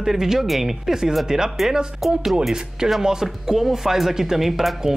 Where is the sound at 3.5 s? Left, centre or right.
Centre.